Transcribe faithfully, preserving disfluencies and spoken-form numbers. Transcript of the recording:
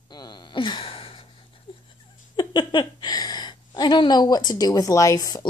I don't know what to do with life.